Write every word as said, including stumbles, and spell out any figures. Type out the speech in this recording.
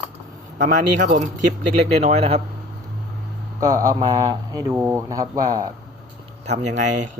ประมาณนี้ครับผมทิปเล็กๆน้อยๆนะครับ ก็เอามาให้ดูนะครับว่า ทำยังไง